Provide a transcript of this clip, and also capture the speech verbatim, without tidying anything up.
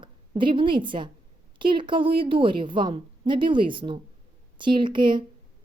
Дрібниця, кілька луїдорів вам на білизну. Тільки.